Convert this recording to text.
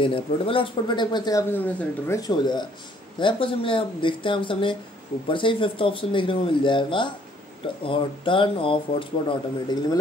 देना है। Portable hotspot पे टैप करते हैं आपके सामने इंटरफेस हो जाएगा। तो आपको सामने आप देखते हैं आपके सामने ऊपर से ही फिफ्थ ऑप्शन देखने को मिल जाएगा, turn off hotspot automatically. मतलब।